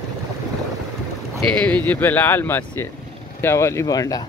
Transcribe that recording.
اے وی جی بلال مسجد، چاولی بانڈا۔